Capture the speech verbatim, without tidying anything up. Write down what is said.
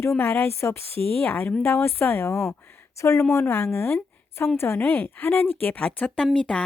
이루 말할 수 없이 아름다웠어요. 솔로몬 왕은 성전을 하나님께 바쳤답니다.